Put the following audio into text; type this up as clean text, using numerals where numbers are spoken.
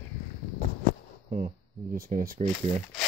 Oh, I'm just gonna scrape here.